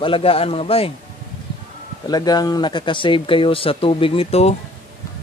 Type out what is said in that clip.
Alagaan mga bay. Talagang nakakasave kayo sa tubig nito.